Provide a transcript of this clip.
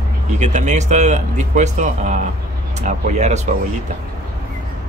Y que también está dispuesto a apoyar a su abuelita.